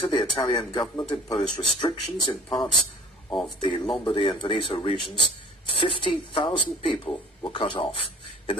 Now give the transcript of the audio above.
The Italian government imposed restrictions in parts of the Lombardy and Veneto regions. 50,000 people were cut off. In